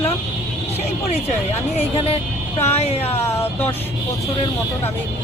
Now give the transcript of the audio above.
সেই পরিচয় আমি এইখানে প্রায় 10 বছরের মতন আমি।